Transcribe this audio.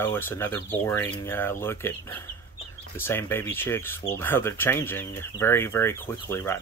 Oh, it's another boring look at the same baby chicks. Well, no, they're changing very, very quickly right